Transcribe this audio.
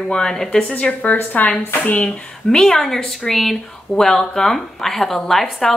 If this is your first time seeing me on your screen, welcome. I have a lifestyle